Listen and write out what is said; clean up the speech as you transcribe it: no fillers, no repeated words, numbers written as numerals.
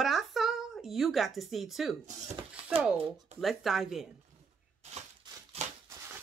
What I saw, you got to see too. So let's dive in.